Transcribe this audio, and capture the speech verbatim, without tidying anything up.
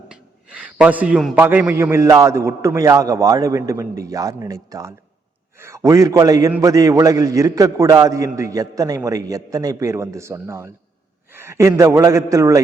பசியும் பகைமையும் இல்லாது ஒற்றுமையாக வாழ வேண்டும் என்று யார் நினைத்தால், உயிர்கொலை என்பதே உலகில் இருக்கக்கூடாது என்று எத்தனை முறை எத்தனை பேர் வந்து சொன்னால், இந்த உலகத்தில் உள்ள.